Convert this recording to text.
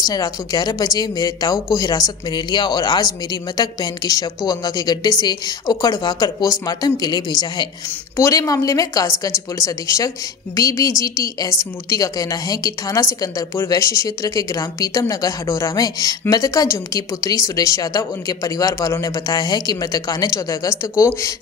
ने रात को 11 बजे मेरे ताऊ को हिरासत में ले लिया और आज मेरी मृतक बहन के शव को गंगा के गड्ढे से उखड़वाकर पोस्टमार्टम के लिए भेजा है। पूरे मामले में कासगंज पुलिस अधीक्षक BBGTS मूर्ति का कहना है कि थाना सिकंदरपुर वैश्य क्षेत्र के ग्राम पीतम नगर हडौरा में मृतका झुमकी पुत्री सुरेश यादव उनके परिवार वालों ने बताया है कि मृतका ने 14 अगस्त को